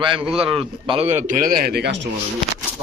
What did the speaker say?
ভাই, আমি কবুতর ভালো করে ধরে দেখাই দিই কাস্টমার।